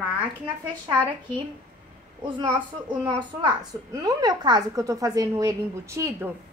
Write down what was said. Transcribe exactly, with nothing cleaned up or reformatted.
Máquina, fechar aqui os nosso, o nosso laço. No meu caso, que eu tô fazendo ele embutido,